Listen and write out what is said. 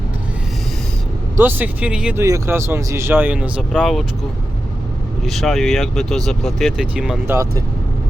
До сих пір їду, якраз вон з'їжджаю на заправочку. Рішаю, як би то заплатити ті мандати.